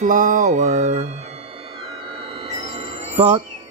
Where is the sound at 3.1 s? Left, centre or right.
Right.